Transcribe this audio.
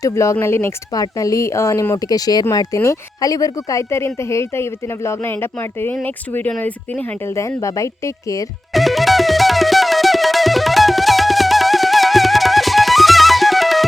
ವ್ಲಾಗ್ನಲ್ಲಿ next ಪಾರ್ಟ್ನಲ್ಲಿ ನಿಮ್ಮೊಟ್ಟಿಗೆ share ಮಾಡ್ತೀನಿ. ಅಲ್ಲಿವರೆಗೂ ಕಾಯ್ತಾರೆ ಅಂತ ಹೇಳ್ತಾ ಇವತ್ತಿನ ವ್ಲಾಗ್ನ ಎಂಡಪ್ ಮಾಡ್ತೀನಿ. ನೆಕ್ಸ್ಟ್ ವೀಡಿಯೋನಲ್ಲಿ ಸಿಗ್ತೀನಿ. Until then, bye, take care.